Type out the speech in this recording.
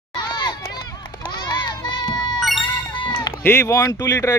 He won 2 liter.